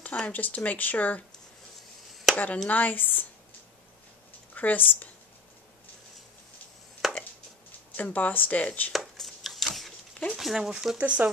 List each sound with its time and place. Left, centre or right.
0.0 s speech: centre
2.3 s a woman's voice: centre
4.6 s speech: left
7.0 s chopping: centre
7.9 s speech: left
8.9 s a sound: centre
10.3 s speech: centre